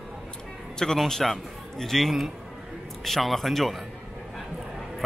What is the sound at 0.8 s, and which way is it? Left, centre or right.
A man's voice, centre.